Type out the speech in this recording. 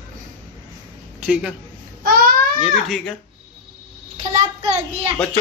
ठीक है, ये भी ठीक है। खराब कर दिया। बच्चों।